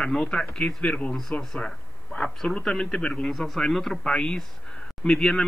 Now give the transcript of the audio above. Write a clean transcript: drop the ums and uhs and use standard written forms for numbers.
Nota que es vergonzosa, absolutamente vergonzosa. En otro país medianamente.